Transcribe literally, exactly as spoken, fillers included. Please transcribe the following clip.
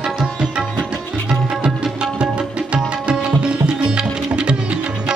(no speech)